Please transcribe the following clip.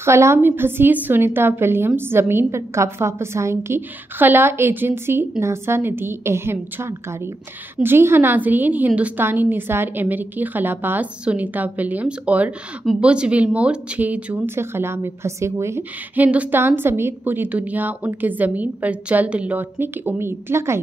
खला में फंसी सुनीता विलियम्स ज़मीन पर कब वापस आएंगी? खला एजेंसी नासा ने दी अहम जानकारी। जी हाँ नाजरीन, हिंदुस्तानी निसार अमेरिकी खलाबाज सुनीता विलियम्स और बुच विल्मोर 6 जून से खला में फंसे हुए हैं। हिंदुस्तान समेत पूरी दुनिया उनके ज़मीन पर जल्द लौटने की उम्मीद लगाई।